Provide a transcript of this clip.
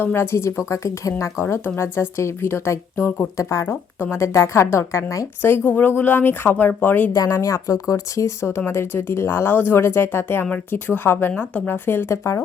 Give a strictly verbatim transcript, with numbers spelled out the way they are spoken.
তোমরা ঝিঝি পোকাকে ঘেন্না করো, তোমরা জাস্ট এই ভিডিওটা ইগনোর করতে পারো, তোমাদের দেখার দরকার নাই। সো এই ঘুবরোগুলো আমি খাবার পরেই দেন আমি আপলোড করছি। সো তোমাদের যদি লালাও ঝরে যায় তাতে আমার কিছু হবে না, তোমরা ফেলতে পারো।